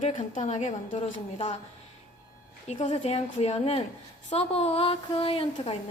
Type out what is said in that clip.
간단하게 만들어줍니다. 이것에 대한 구현은 서버와 클라이언트가 있는데.